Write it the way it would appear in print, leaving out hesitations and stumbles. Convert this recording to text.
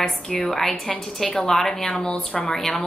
Rescue. I tend to take a lot of animals from our animal